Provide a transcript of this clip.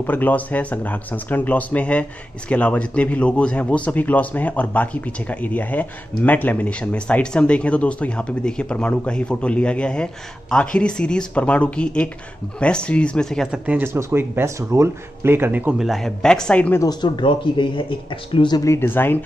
ऊपर ग्लॉस है, संग्राहक संस्करण ग्लॉस में है, इसके अलावा जितने भी लोगोज हैं वो सभी ग्लॉस में है और बाकी पीछे का एरिया है मैट लेमिनेशन में। साइड से हम देखें तो दोस्तों यहाँ पे भी देखिए परमाणु का ही फोटो लिया गया है। आखिरी सीरीज परमाणु की एक बेस्ट सीरीज में से कह सकते हैं जिसमें उसको एक best role play करने को मिला है। बैक साइड में दोस्तों ड्रॉ की गई है एक एक्सक्लूसिवली डिजाइन।